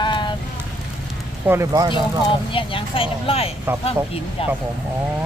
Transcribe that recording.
คั่วเรียบร้อย เจียวหอมเนี่ยยังใส่เรียบร้อย ครับ พร้อมกิ๋นเจ้า ครับผม อ๋อ